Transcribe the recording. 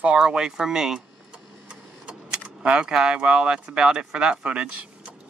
Far away from me. Okay, well, that's about it for that footage.